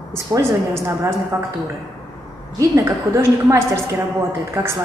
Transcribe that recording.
Использование разнообразной фактуры. Видно, как художник мастерски работает как с